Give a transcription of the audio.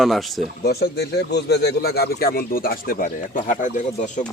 আসছে। দর্শক দেখলে বুঝবে যে এগুলা গাভী কেমন দুধ আসতে পারে। একটু হাঁটায় দেখো দর্শক।